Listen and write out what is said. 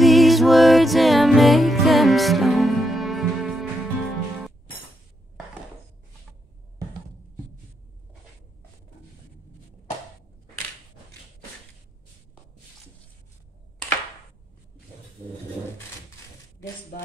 These words and make them stone. This.